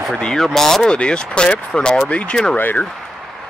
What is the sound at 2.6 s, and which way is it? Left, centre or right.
Speech, left.